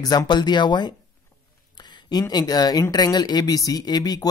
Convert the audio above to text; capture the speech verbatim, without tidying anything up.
Example दिया हुआ है। In in triangle A B C, A B.